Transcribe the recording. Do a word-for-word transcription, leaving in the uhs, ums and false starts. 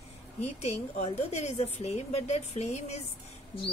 Heating, although there is a flame, but that flame is